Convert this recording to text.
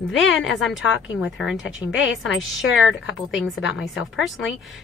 Then as I'm talking with her and touching base, and I shared a couple things about myself personally,